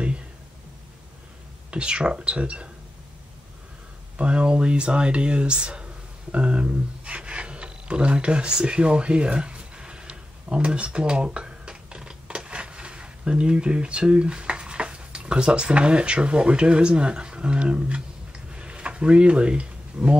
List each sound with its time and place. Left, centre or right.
1.7 s speech: right
4.2 s speech: right
18.5 s a sound: right